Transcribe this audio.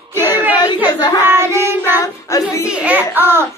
Get ready, 'cause I had enough. I see it all.